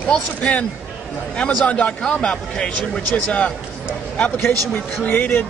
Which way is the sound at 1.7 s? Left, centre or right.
Left.